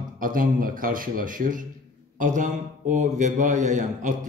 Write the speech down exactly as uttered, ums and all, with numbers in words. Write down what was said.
Adamla karşılaşır. Adam o veba yayan atlı.